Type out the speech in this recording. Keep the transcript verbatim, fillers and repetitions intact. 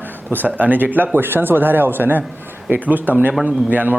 તો સ- અને જેટલા ક્વેશ્ચન્સ વધારે આવશે ને, એટલું જ તમને પણ જ્ઞાન.